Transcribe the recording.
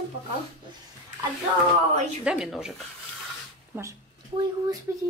Пока. Отдай. Дай мне ножик. Маша. Ой, господи.